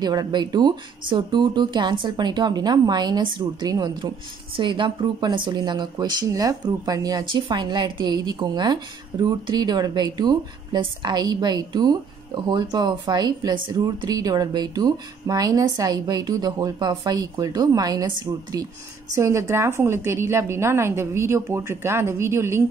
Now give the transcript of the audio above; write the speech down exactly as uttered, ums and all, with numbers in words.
Divide by two. So two two cancel பண்ணிட்டோம் அப்படின்னா minus root த்ரீன்னு வந்துடும். ஸோ இதான் ப்ரூவ் பண்ண சொல்லியிருந்தாங்க கொஷினில், ப்ரூவ் பண்ணியாச்சு. ஃபைனலாக எடுத்து எழுதிக்கோங்க. Root three divide by two plus i by two whole power five plus root three divided by two minus I by two the whole power five equal to minus root three. So இந்த graph உங்களுக்கு தெரியல அப்படின்னா நான் இந்த video போட்டிருக்கேன், அந்த video link.